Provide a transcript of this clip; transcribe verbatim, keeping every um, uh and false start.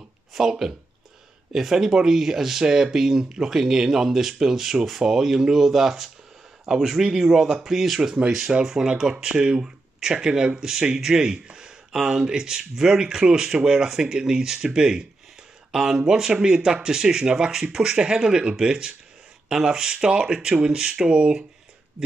Falcon. If anybody has uh, been looking in on this build so far, you'll know that I was really rather pleased with myself when I got to checking out the C G, and it's very close to where I think it needs to be. And once I've made that decision, I've actually pushed ahead a little bit and I've started to install